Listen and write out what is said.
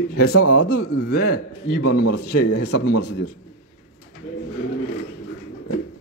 Hesap adı ve IBAN numarası, şey, hesap numarası diyor.